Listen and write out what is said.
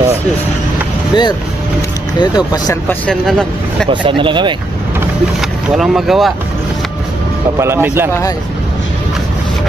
Beer. Ito, pasyal-pasyal na lang. Pasyal na lang kami. Walang magawa. Papalamig lang. Bahay.